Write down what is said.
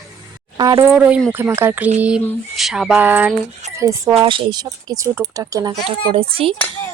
আর ওর ওই মুখে মাখার ক্রিম, সাবান, ফেস ওয়াশ এইসব কিছু টুকটাক কেনাকাটা করেছি।